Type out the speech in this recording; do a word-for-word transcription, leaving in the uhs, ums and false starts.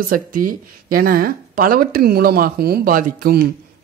சக்தி என பலவற்றின் மூலமாகவும் பாதிக்கும்.